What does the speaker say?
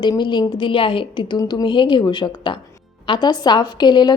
मी link दिली आहे, तिथून तुम्ही हे घेऊ शकता. आता साफ केलेलं.